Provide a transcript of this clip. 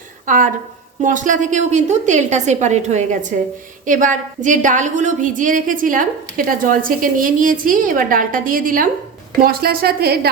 আর মশলা থেকেও কিন্তু তেলটা সেপারেট হয়ে গেছে। এবার যে ডালগুলো ভিজিয়ে রেখেছিলাম সেটা জল ছেঁকে নিয়ে নিয়েছি। এবার ডালটা দিয়ে দিলাম। মশলার সাথে।